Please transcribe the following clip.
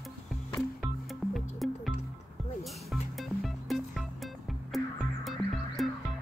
Begitu.